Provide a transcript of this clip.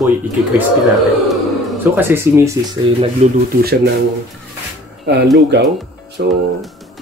Iki-crispy natin. So kasi si Mrs. Eh, nagluluto siya ng lugaw. So